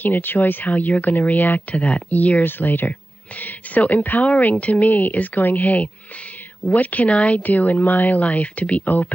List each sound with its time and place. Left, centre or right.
0.0 s speech: left